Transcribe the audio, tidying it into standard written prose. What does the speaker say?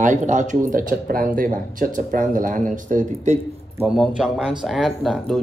ហើយផ្ដល់ជូនតែ75ទេបាទ75ដុល្លារនឹងស្ទើរតិចតិច។ បើមកចង់បានស្អាតដាក់ដូច។